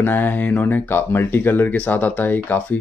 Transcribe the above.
बनाया है इन्होंने, मल्टी कलर के साथ आता है। काफी।